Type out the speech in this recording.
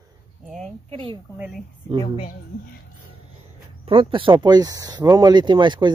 É incrível como ele se deu bem aí. Pronto, pessoal, pois vamos ali, tem mais coisa.